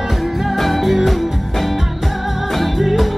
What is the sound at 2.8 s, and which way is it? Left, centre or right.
Music, centre.